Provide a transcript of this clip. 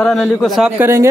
सारा नली को साफ करेंगे।